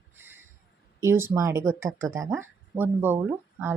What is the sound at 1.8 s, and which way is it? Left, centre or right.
Speech, right.